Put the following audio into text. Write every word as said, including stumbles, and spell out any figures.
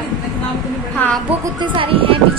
हाँ, बुक उतनी सारी है।